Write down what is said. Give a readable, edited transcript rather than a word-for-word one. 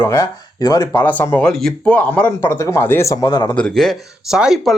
இது மாதிரி பல சம்பவங்கள். இப்போ அமரன் படத்துக்கும் அதே சம்பவம் தான் நடந்திருக்கு. சாய்.